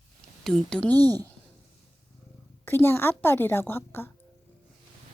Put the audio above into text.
뚱뚱이. 그냥 앞발이라고 할까?